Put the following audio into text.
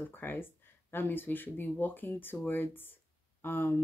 Of Christ. That means we should be walking towards.